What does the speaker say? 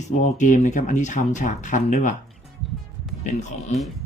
War Game นะครับ อันนี้ทำฉากทันด้วยว่ะ เป็นของ